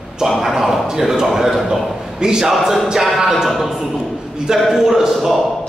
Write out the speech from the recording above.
转盘好了，今天有个转盘在转动，你想要增加它的转动速度，你在拨的时候。